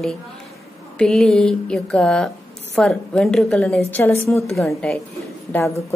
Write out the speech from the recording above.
పిల్లి యొక్క ఫర్ వెంట్రుకలు అనేవి చాలా స్మూత్గా ఉంటాయి. డాగ్.